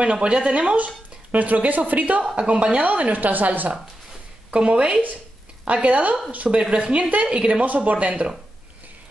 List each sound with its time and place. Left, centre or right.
0.0 s speech: right
2.3 s speech: right
4.5 s speech: right